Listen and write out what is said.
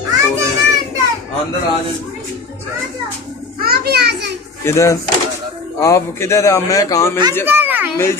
अंदर आ जाए। आप ही आ जाए। किधर आप किधर है? मैं कहाँ मिल।